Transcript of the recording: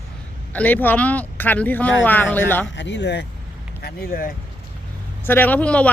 อันนี้พร้อมคันที่เขามาวางเลยเหรอ อันนี้เลย คันนี้เลย แสดงว่าเพิ่งมาวาง